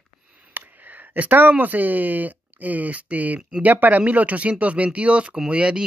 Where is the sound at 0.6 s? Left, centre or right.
Right.